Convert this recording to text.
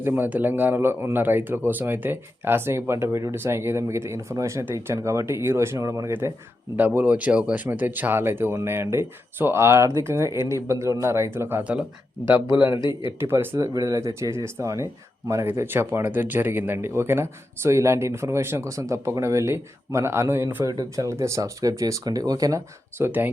అయితే మన తెలంగాణలో ఉన్న రైతుల కోసం అయితే యాసంగి పంట పెట్టుబడి సాయం అయితే మీకు ఇన్ఫర్మేషన్ అయితే ఇచ్చాను కాబట్టి ఈ రోజున కూడా మనకైతే డబ్బులు వచ్చే అవకాశం అయితే చాలా అయితే ఉన్నాయండి. సో ఆర్థికంగా ఎన్ని ఇబ్బందులు ఉన్న రైతుల ఖాతాలో డబ్బులు అనేది ఎట్టి పరిస్థితుల్లో విడుదలైతే చేసేస్తామని మనకైతే చెప్పడం అయితే జరిగిందండి. ఓకేనా? సో ఇలాంటి ఇన్ఫర్మేషన్ కోసం తప్పకుండా వెళ్ళి మన అను info YouTube channel అయితే సబ్స్క్రైబ్ చేసుకోండి. ఓకేనా? So thank.